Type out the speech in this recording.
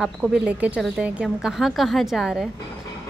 आपको भी लेके चलते हैं कि हम कहाँ कहाँ जा रहे हैं।